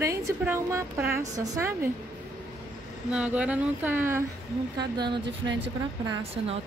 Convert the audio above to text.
Frente para uma praça, sabe? Não, agora não tá dando de frente pra praça, não.